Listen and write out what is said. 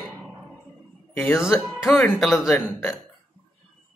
Is too intelligent.